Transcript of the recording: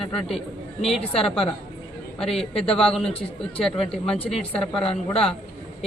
నీటి సరఫరా, మరి పెద్దవాగు నుంచి వచ్చేటువంటి మంచినీటి సరఫరాను కూడా.